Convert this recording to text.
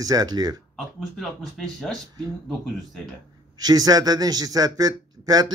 Лет. 61-65 yaş 1900 TL. 61-65.